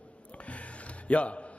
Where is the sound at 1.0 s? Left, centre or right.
Left.